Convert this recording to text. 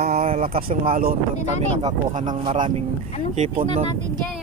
Lakas yung alon doon kami nakakuha ng maraming hipon nun. Natin dyan?